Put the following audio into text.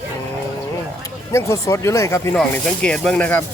ยังสดๆอยู่เลยครับพี่น้องนี่สังเกตเบิ่งนะครับ